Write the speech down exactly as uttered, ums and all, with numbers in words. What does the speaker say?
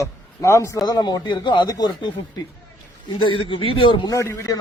நாம்ஸ்ல தான் நம்ம ஒட்டி இருக்கோம். அதுக்கு ஒரு டூ ஃபிஃப்டி. இந்த இதுக்கு வீடியோ ஒரு முன்னாடி வீடியோ.